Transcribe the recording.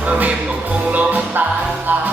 เรียบก็คงล้มตายเปล่า